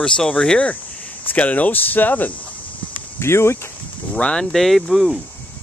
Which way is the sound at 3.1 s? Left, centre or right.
Left.